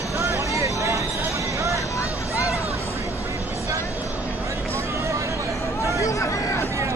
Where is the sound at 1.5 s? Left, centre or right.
Right.